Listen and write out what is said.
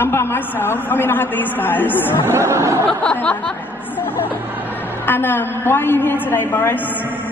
I'm by myself. I mean, I have these guys. They're my friends. And why are you here today, Boris?